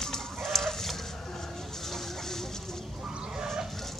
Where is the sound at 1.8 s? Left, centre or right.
Centre.